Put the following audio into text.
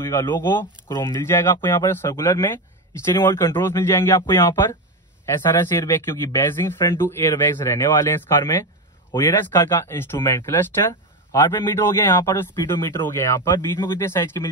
का लोगो क्रोम मिल जाएगा आपको यहाँ पर सर्कुलर में। Steering wheel controls मिल जाएंगे आपको यहाँ पर। SRS airbag क्योंकि badging front to airbags रहने वाले हैं इस कार में। और ये रहा इस कार का instrument cluster, RPM metre हो गया यहाँ पर, स्पीडोमीटर हो गया यहाँ पर। बीच में कुछ साइज के मिल।